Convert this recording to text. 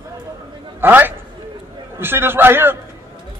All right? You see this right here?